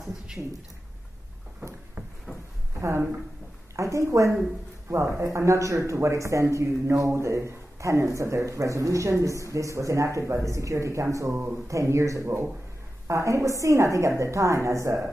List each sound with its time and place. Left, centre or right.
0.4 s speech: centre
3.7 s speech: right